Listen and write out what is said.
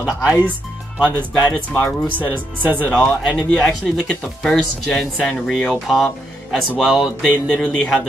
The eyes on this Badtz-Maru says it all. And if you actually look at the first gen Sanrio pop as well, they literally have the